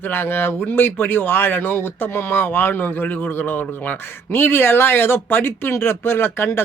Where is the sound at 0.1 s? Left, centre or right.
Left.